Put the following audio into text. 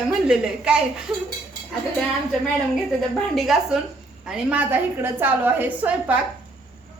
म्हणलेले काय. आता त्या आमच्या मॅडम घेते त्या भांडी घासून आणि माझा इकडं चालू आहे स्वयंपाक.